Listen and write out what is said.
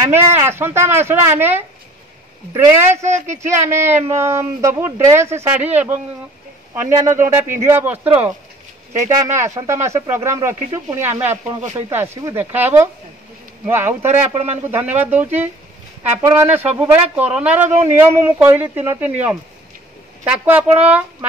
ଆମେ ଆସନ୍ତା ମାସରେ ଆମେ ଡ୍ରେସ୍ କିଛି ଆମେ ଦେବୁ, ଡ୍ରେସ୍, ଶାଢ଼ୀ ଏବଂ ଅନ୍ୟାନ୍ୟ ଯେଉଁଟା ପିନ୍ଧିବା ବସ୍ତ୍ର, ସେଇଟା ଆମେ ଆସନ୍ତା ମାସ ପ୍ରୋଗ୍ରାମ ରଖିଛୁ। ପୁଣି ଆମେ ଆପଣଙ୍କ ସହିତ ଆସିବୁ, ଦେଖାହେବ। ମୁଁ ଆଉ ଥରେ ଆପଣମାନଙ୍କୁ ଧନ୍ୟବାଦ ଦେଉଛି। ଆପଣମାନେ ସବୁବେଳେ କରୋନାର ଯେଉଁ ନିୟମ ମୁଁ କହିଲି, ତିନୋଟି ନିୟମ, ତାକୁ ଆପଣ।